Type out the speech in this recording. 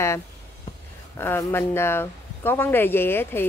Mình có vấn đề gì thì.